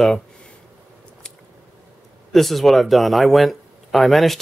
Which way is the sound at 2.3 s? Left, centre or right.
Centre.